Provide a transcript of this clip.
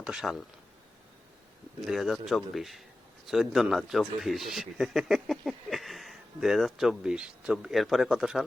কত সাল? 2024, 14 না 24, 2024। এরপরে কত সাল?